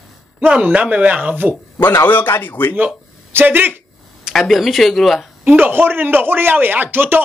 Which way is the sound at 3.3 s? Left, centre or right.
Right.